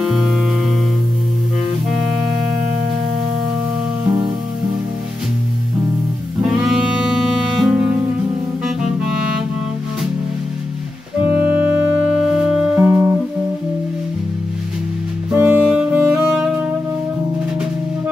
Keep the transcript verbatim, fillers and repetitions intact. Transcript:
(no speech)